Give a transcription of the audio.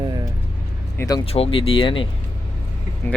นี่ต้องโชคดีๆนะนี่